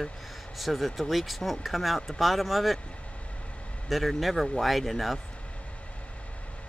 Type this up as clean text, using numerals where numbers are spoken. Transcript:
so that the leeks won't come out the bottom of it, that are never wide enough.